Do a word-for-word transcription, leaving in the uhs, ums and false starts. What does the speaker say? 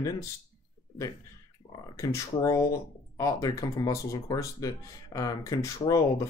Tendons that uh, control, all, they come from muscles, of course, that um, control the